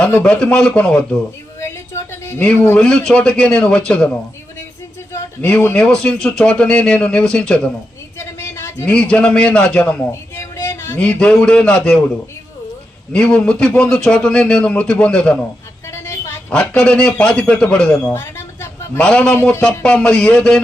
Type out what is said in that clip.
నన్ను బ్రతిమాలు కొనవద్దు. నీవు వెళ్ళు చోటనే నీవు వెళ్ళు చోటకే నేను వచ్చెదను. నీవు నివసించు చోట నీవు నివసించు చోటనే నేను నివసించెదను. నీ జనమే నా నీ జనమే నా జనము, నీ దేవుడే నా నీ దేవుడే నా దేవుడు. నీవు నీవు మృతి పొందు చోటనే నేను మృతి పొందెదను. అక్కడనే పాతి అక్కడనే పాతి పెట్టబడెదను. మరణము తప్ప మరణము తప్ప మరి ఏదైనా.